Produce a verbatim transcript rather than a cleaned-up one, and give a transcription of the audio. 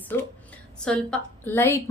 ಸ್ವಲ್ಪ ಲೈಕ್.